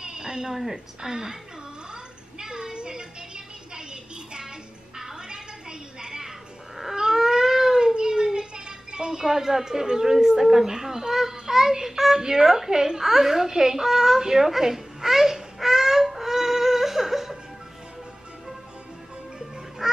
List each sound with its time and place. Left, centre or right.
0.0 s a woman's voice: centre
2.3 s a sound: centre
6.8 s cat: centre
10.1 s a child's voice: centre
14.2 s babbling: centre
19.8 s duck: centre